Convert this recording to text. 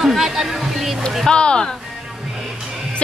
Kahit anong piliin mo dito. Oo.